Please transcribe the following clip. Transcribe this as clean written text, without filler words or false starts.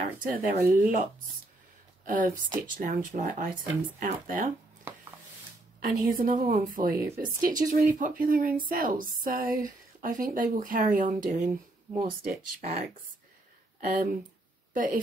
Character. There are lots of Stitch Loungefly items out there. And here's another one for you. But Stitch is really popular and sells, so I think they will carry on doing more Stitch bags. But if